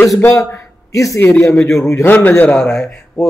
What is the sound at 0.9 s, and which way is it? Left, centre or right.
Speech, left.